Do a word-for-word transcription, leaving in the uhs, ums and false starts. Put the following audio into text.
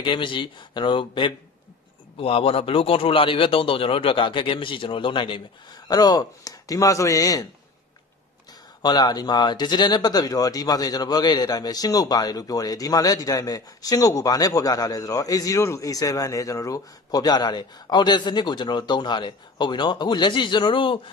အကဲမရှိကျွန်တော်တို့ဘယ်ဟိုပါပေါ့နော်ဘယ်လို controller တွေပဲသုံးသုံးကျွန်တော်တို့အတွက်ကအခက်အခဲမရှိကျွန်တော်တို့လုပ်နိုင်နိုင်မယ်အဲ့တော့ဒီမှာဆိုရင်ဟုတ်လားဒီမှာ digital နဲ့ပတ်သက်ပြီးတော့ဒီမှာဆိုရင်ကျွန်တော်ပြောခဲ့တဲ့အတိုင်းပဲရှင်းငုတ်ပါတယ်လို့ပြောတယ်ဒီမှာလည်းဒီတိုင်းပဲရှင်းငုတ်ကိုဘာနဲ့ဖော်ပြထားလဲဆိုတော့ eighty to eighty-sevenနဲ့ကျွန်တော်တို့ဖော်ပြထားတယ်။ Octal စနစ်ကိုကျွန်တော်တို့သုံးထားတယ်ဟုတ်ပြီနော်အခုလက်ရှိကျွန်တော်တို့။